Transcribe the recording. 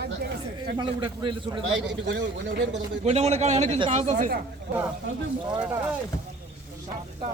গোনা মনে কারণ অনেক কিছু কাগজ আছে।